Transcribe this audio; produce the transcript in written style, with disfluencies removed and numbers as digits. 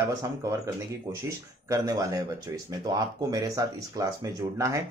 हम कवर करने की कोशिश करने वाले हैं बच्चों इसमें। तो आपको मेरे साथ इस क्लास में जुड़ना है।